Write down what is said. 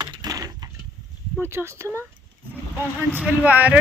ମୋ ଚଷମା। ପହଞ୍ଚିଗଲୁ।